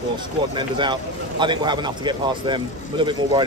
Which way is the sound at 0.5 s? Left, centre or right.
Centre.